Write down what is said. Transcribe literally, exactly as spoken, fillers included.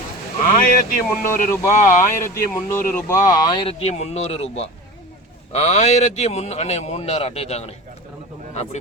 ஆயிரத்தி முந்நூறு ரூபாய், ஆயிரத்தி முந்நூறு ரூபாய், ஆயிரத்தி முந்நூறு ரூபாய், ஆயிரத்தி முன்னூ அண்ணே மூணு நேரம் அட்டை தாங்கண்ணே. அப்படி.